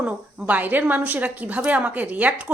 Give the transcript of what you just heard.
বাইরের মানুষেরা কিভাবে আমাকে রিয়্যাক্ট।